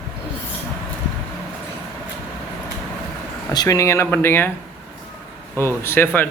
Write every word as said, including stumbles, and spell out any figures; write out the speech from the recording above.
அஸ்வின், நீங்கள் என்ன பண்ணுறீங்க? ஓ, சேஃபாக.